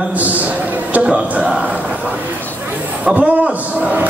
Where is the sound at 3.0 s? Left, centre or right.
Right.